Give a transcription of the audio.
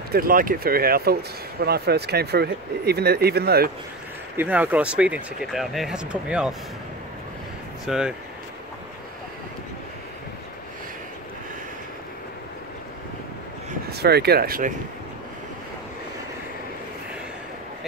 I did like it through here. I thought when I first came through, even though I got a speeding ticket down here, it hasn't put me off. So it's very good actually.